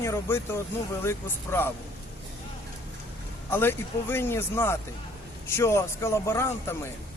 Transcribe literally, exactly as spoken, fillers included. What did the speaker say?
Робити одну велику справу. Але і повинні знати, що з колаборантами.